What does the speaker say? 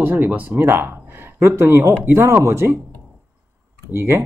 옷을 입었습니다. 그랬더니 이 단어가 뭐지? 이게?